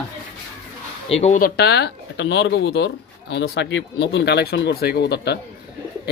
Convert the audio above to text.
এই কবুতরটা একটা নর কবুতর, আমাদের সাকিব নতুন কালেকশন করছে এই কবুতরটা।